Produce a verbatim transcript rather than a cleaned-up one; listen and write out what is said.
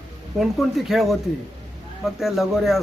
कोणकोणती खेळ होती, मग ते लगोरी.